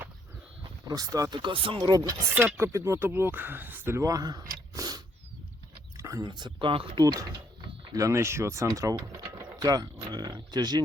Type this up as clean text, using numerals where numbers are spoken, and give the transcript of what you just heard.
Проста така саморобна сцепка під мотоблок, стильвага. На цепках тут для нижчого центру тяжіння.